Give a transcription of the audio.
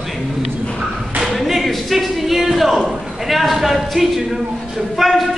If a nigga's 60 years old and I start teaching him, the first